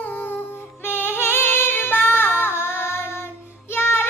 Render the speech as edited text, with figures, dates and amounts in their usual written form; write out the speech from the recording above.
মেহেরবান। ইয়া।